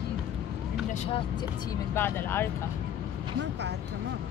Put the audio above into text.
النشاط تأتي من بعد العركة. ما فعلت ماما؟